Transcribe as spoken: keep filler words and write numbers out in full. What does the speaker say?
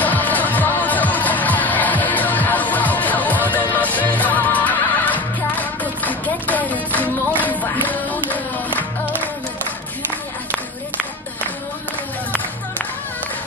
かっこつけてるつもりは。 No, no. 急に溢れちゃう。